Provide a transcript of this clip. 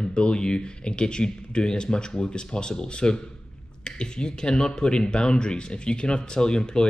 bill you and get you doing as much work as possible. So if you cannot put in boundaries, if you cannot tell your employer,